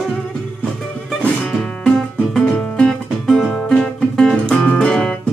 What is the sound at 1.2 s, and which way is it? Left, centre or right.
Music, centre.